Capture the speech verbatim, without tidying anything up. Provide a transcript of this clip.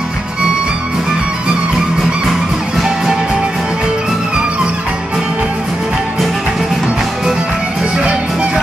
(no speech)